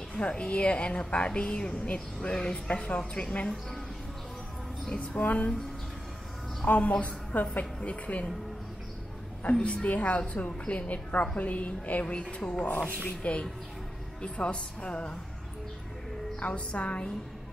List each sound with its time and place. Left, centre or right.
0.1 s a woman's voice: centre
3.0 s a woman's voice: centre
4.8 s a woman's voice: centre
5.2 s a woman's voice: left
6.6 s a woman's voice: left
9.4 s a woman's voice: left
16.3 s a woman's voice: left